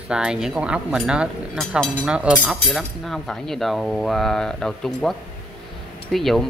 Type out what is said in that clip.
Xài những con ốc mình nó không, nó ôm ốc dữ lắm, nó không phải như đồ Trung Quốc. Ví dụ.